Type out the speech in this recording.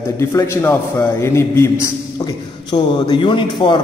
The deflection of any beams. Okay, so the unit for